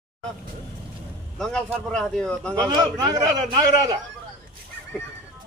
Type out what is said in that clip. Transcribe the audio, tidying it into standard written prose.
दङ्गाल सर्प राखेको थियो। नागराजा, नागराजा।